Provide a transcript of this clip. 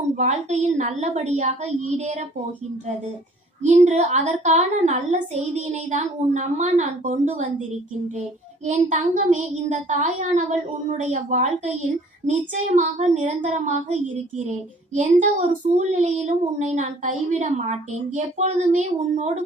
உன் வாழ்க்கையில் நல்லபடியாக ஈடேறப் போகின்றது. இன்று அதற்கான நல்ல செய்தியினை தான் உன் அம்மா நான் கொண்டு வந்திருக்கின்றேன். என் தங்கமே, இந்த தாயானவள் உன்னுடைய வாழ்க்கையில் நிச்சயமாக நிரந்தரமாக இருக்கிறேன். எந்த ஒரு சூழ்நிலையிலும் உன்னை நான் கைவிட மாட்டேன். எப்பொழுதுமே உன்னோடு.